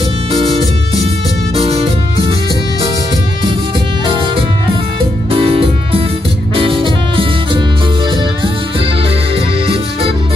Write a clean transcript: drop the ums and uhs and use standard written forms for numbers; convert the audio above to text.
(no speech)